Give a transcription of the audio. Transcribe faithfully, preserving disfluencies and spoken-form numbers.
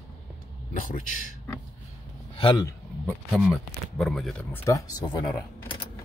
نخرج. هل تمت برمجة المفتاح؟ سوف نرى.